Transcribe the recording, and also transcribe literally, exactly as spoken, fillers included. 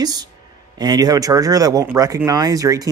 And you have a charger that won't recognize your eighteen.